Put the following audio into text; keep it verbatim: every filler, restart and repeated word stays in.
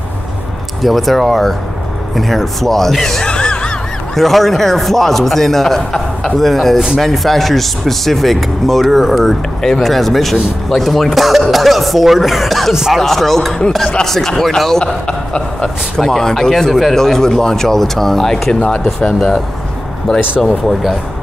Yeah, but there are inherent flaws. There are inherent flaws within a, within a manufacturer's specific motor or Amen. Transmission. Like the one car, Ford Power Stroke six point oh. Come on, I can't, I can't those would, defend it. I, those would launch all the time. I cannot defend that, but I still am a Ford guy.